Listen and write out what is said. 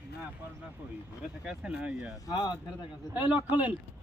না পর্দা কই ধরে থাকে আছে না ইয়া। হ্যাঁ, ধরে থাকা আছে। এই লক খোলেন।